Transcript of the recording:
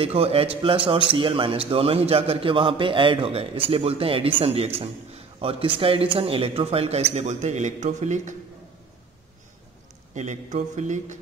देखो H plus और Cl- दोनों ही जा करके वहाँ पे ऐड हो गए, इसलिए बोलते हैं एडिशन रिएक्शन। और किसका एडिशन? इलेक्ट्रोफाइल का, इसलिए बोलते हैं इलेक्ट्रोफिलिक।